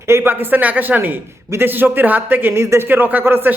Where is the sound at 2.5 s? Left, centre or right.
Right.